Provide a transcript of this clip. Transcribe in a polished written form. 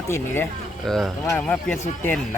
เต้นอีกเด้ เออ มาเปลี่ยนชุดเต้น